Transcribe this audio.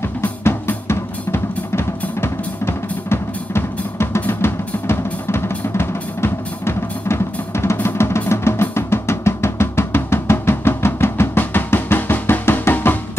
(no speech)